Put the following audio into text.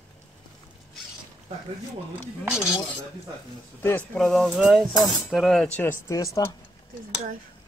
Так, Родион, вот тебе тоже Ну вот. надо обязательно сюда. Тест продолжается. Вторая часть теста. Тест-драйв.